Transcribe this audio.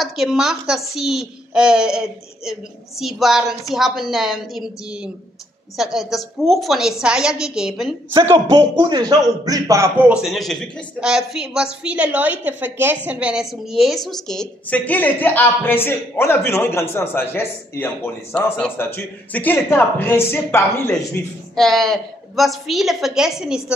Hat gemacht, dass sie haben ihm das Buch von Jesaja gegeben. Ce que beaucoup de gens oublient par rapport au Seigneur Jésus-Christ, Was viele Leute vergessen, wenn es um Jesus geht, c'est qu'il était apprécié. On a vu, non, il grandissait en sagesse et en connaissance, en stature. C'est qu'il était apprécié parmi les Juifs. Was viele vergessen ist,